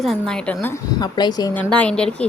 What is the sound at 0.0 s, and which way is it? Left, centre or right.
A woman's voice, centre.